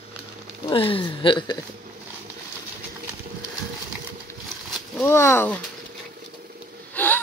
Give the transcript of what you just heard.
Wow.